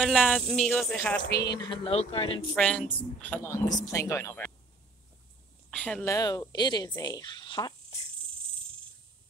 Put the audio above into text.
Hola, amigos de jardín. Hello, garden friends. Hold on, this plane going over. Hello, it is a hot